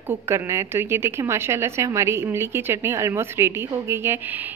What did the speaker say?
Cook करना है। तो ये देखिए माशाल्लाह से हमारी इमली की चटनी ऑलमोस्ट रेडी हो गई है।